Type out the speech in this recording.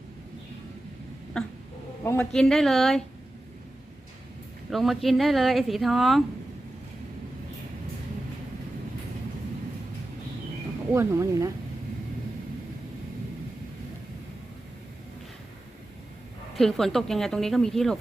อ่ะ ลงมากินได้เลย ลงมากินได้เลยไอ้สีทอง อ้วนของมันอยู่นะ ถึงฝนตกยังไงตรงนี้ก็มีที่หลบ